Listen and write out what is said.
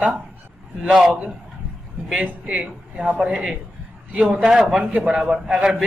Log base a, यहाँ पर है a, ये होता है 1 के बराबर। अगर।